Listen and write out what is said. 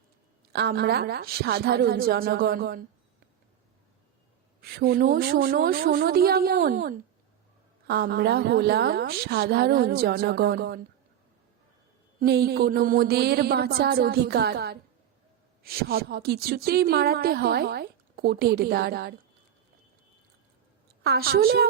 আমরা সাধারণ জনগণ। শোনো শোনো শোনো দিয়া মন, আমরা হলাম সাধারণ জনগণ। নেই কোনো মোদের বাঁচার অধিকার, সব কিছুতেই মারাতে হয় কোর্টের দ্বার। আসলে।